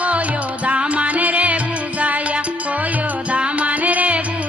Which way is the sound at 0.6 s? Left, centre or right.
Right.